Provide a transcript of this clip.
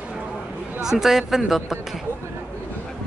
진짜 예쁜데 어떡해.